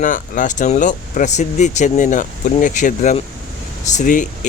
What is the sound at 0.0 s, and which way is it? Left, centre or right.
Speech, left.